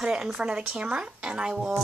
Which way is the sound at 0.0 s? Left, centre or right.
Centre.